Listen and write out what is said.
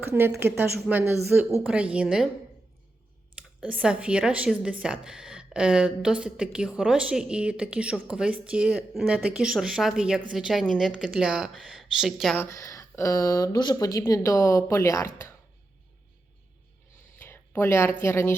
Нитки теж в мене з України. Сафіра 60. Досить такі хороші і такі шовковисті, не такі шершаві, як звичайні нитки для шиття. Дуже подібні до Поліарт. Поліарт я раніше.